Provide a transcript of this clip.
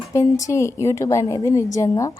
పెంచి యూట్యూబ్ అనేది నిజంగా.